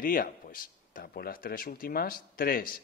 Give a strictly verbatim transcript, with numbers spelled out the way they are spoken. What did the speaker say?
Pues tapo las tres últimas, tres.